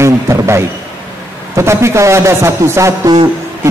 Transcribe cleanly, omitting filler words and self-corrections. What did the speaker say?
Terbaik. Tetapi kalau ada satu-satu.